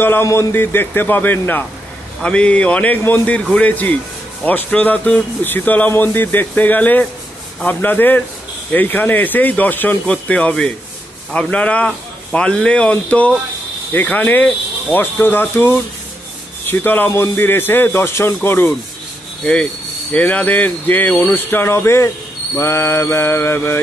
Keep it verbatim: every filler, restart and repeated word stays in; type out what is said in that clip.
শীতলা মন্দির দেখতে পাবেন না। আমি অনেক মন্দির ঘুরেছি, অষ্টধাতুর শীতলা মন্দির দেখতে গেলে আপনাদের এইখানে এসেই দর্শন করতে হবে। আপনারা পারলে অন্ত এখানে অষ্টধাতুর শীতলা মন্দির এসে দর্শন করুন। এই এনাদের যে অনুষ্ঠান হবে।